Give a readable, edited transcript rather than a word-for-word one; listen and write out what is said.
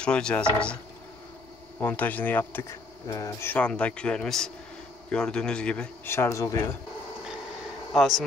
Kontrol cihazımızı montajını yaptık. Şu anda akülerimiz gördüğünüz gibi şarj oluyor. Asım.